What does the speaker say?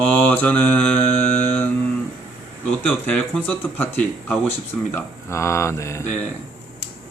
저는 롯데호텔 콘서트 파티 가고 싶습니다. 아, 네. 네.